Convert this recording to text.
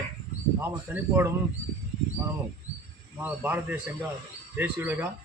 ఆమె చనిపోవడము మనము మా భారతదేశంగా దేశీయులుగా.